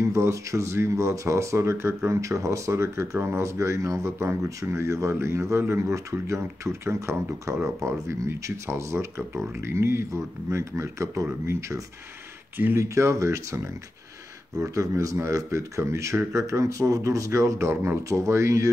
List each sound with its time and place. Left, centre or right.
0.0 s speech: right
12.5 s speech: right
12.8 s speech: right
14.8 s speech: right